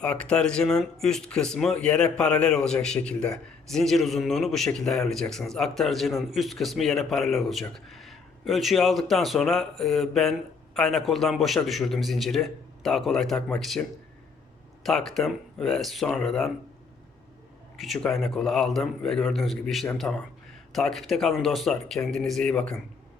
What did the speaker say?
Aktarıcının üst kısmı yere paralel olacak şekilde. Zincir uzunluğunu bu şekilde ayarlayacaksınız. Aktarıcının üst kısmı yere paralel olacak. Ölçüyü aldıktan sonra ben ayna koldan boşa düşürdüm zinciri. Daha kolay takmak için. Taktım ve sonradan küçük ayna kolu aldım ve gördüğünüz gibi işlem tamam. Takipte kalın dostlar. Kendinize iyi bakın.